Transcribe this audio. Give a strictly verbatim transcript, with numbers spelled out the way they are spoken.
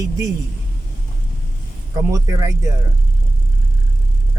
D. Kamote Rider.